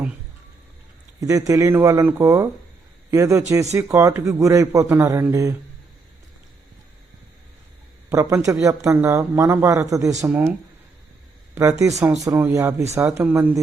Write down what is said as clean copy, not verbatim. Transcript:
ఇదే తెలియని వాళ్ళనుకో ఏదో చేసి కాటుకి గురైపోతున్నారండి. ప్రపంచవ్యాప్తంగా మన భారతదేశము ప్రతి సంవత్సరం 50% మంది.